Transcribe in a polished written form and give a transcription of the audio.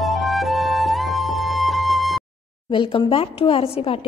Welcome back to Arasi Paatti.